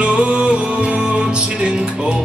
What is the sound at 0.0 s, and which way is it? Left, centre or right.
Music, right.